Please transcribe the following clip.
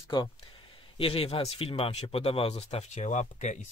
Jeżeli film Wam się podobał, zostawcie łapkę i